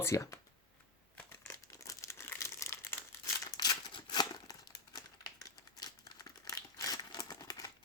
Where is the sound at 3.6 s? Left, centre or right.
Left.